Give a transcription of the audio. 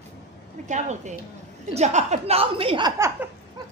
क्या बोलते हैं, नाम नहीं आ रहा।